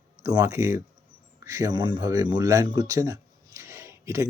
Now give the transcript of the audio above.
তোমাকে সে এমনভাবে মূল্যায়ন করছে না। এটা।